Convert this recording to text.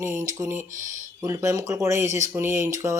వేయించుకుని ఉల్లిపాయ ముక్కలు కూడా వేసేసుకుని వేయించుకోవాలి.